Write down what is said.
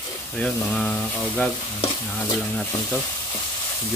So yun mga kaugag, nahalo lang natin to. Medyo